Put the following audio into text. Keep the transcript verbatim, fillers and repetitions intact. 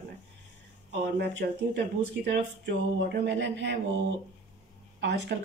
और मैं अब चलती हूँ तरबूज की तरफ। जो वाटरमेलन है वो आजकल।